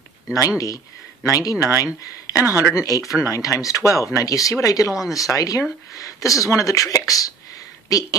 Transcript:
90, 99, and 108 for 9 times 12. Now, do you see what I did along the side here? This is one of the tricks. The